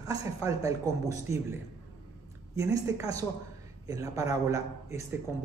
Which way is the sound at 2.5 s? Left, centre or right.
Centre.